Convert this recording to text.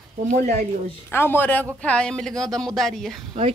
Vou molhar ele hoje. Ah, o morango que a Emily ganhou da mudaria. Olha.